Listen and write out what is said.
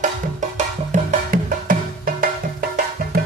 (no speech)